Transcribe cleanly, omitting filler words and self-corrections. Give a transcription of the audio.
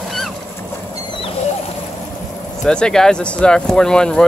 So that's it, guys. This is our 4-in-1